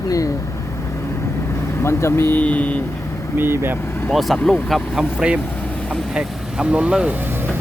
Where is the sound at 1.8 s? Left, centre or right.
Left.